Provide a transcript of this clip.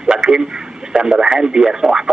Laakiin standard ahaan diyaarsan wax.